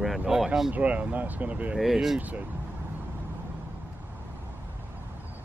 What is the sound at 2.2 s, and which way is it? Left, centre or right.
Speech, right.